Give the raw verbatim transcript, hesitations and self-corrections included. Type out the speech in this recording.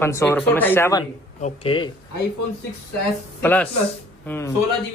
पाँच सौ रुपये में seven. Okay. iPhone six S plus. सोलह।